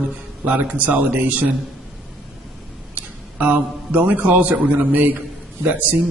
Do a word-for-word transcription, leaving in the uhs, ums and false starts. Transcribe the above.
A lot of consolidation. Um, the only calls that we're gonna make that seem